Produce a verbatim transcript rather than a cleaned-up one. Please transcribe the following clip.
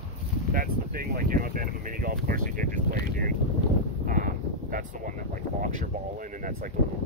That's the thing, like, you know, at the end of a mini golf course, you can't just play again. Um, that's the one that like locks your ball in, and that's like the little